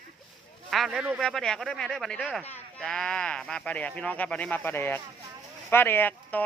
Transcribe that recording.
อ้าวเดี๋ยวลูกไปเอาปลาแดกก็ได้แม่เด้อบัดนี้เด้อจ้ามาปลาแดกพี่น้องครับบัดนี้มาปลาแดก ปลาแดกต